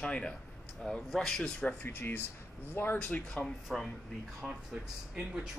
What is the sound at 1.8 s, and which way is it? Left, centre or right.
Speech, left.